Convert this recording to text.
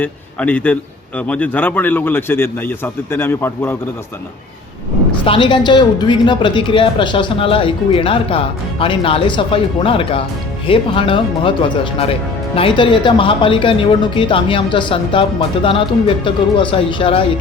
आणि इथे म्हणजे जरा पण हे लोक लक्ष देत नाही. सातत्याने आम्ही पाठपुरावा करत असताना. स्थानिकांच्या या उद्विग्न प्रतिक्रिया प्रशासनाला ऐकू येणार का आणि नालेसफाई होणार का, हे पाहणं महत्त्वाचं असणार आहे. नाहीतर येत्या महापालिका निवडणुकीत आम्ही आमचा संताप मतदानातून व्यक्त करू, असा इशारा.